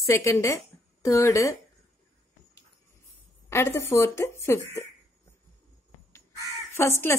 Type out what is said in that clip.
Second, third, அடுத்து fourth, fifth. ஃபர்ஸ்ட்ல.